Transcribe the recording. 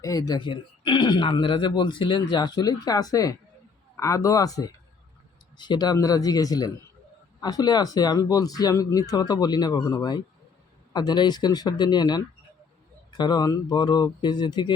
এই দেখেন, আপনারা যে বলছিলেন যে আসলে কি আছে, আদৌ আছে, সেটা আপনারা জিজ্ঞেছিলেন, আসলে আছে। আমি বলছি, আমি মিথ্যা কথা বলি না কখনো ভাই। আপনারা স্ক্রিনশট দিয়ে নিয়ে নেন, কারণ বড় পেজে থেকে।